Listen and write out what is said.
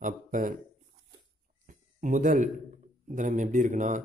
அப்போ முதல் தளம் எப்படி இருக்குன்னா,